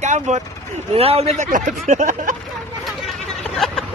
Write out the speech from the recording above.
Kabot. Ninaog na sa clouds.